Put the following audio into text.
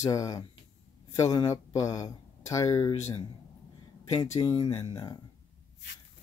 Filling up tires and painting and.